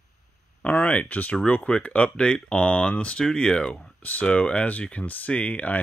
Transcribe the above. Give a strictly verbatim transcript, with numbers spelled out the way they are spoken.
All right, just a real quick update on the studio. So as you can see, I